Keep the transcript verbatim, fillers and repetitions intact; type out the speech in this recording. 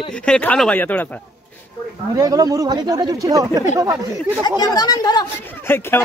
खा लो भैया थोड़ा सा। মুড়ে গেল, মুরু ভাগিতে ওটা জুটছিল। ক্যামেরাম্যান ধরো।